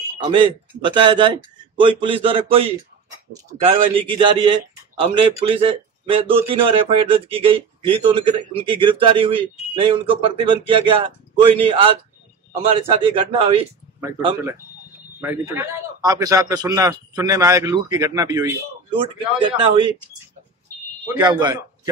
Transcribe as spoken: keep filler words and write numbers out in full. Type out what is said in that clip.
हमें बताया जाए। कोई पुलिस द्वारा कोई कार्रवाई नहीं की जा रही है। हमने पुलिस में दो तीन बार F I R दर्ज की गई, नहीं तो उनके उनकी गिरफ्तारी हुई, नहीं उनको प्रतिबंध किया गया, कोई नहीं। आज हमारे साथ ये घटना हुई, हम आपके साथ में सुनना सुनने में आया कि लूट की घटना भी हुई। लूट की घटना हुई। क्या हुआ है?